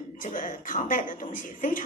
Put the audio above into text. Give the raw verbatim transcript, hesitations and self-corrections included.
这个唐代的东西非常。